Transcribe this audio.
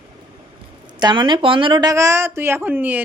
তার মানে 15 টাকা তুই এখন নিয়ে।